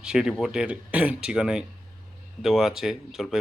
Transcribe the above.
সেই রিপোর্টের ঠিকানায় দেওয়া আছে। জলপাইগুড়ি।